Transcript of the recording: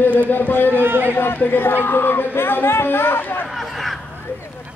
রেজার পায়ে, রেজার কাছ থেকে বল চলে গেছে লালুর পায়ে।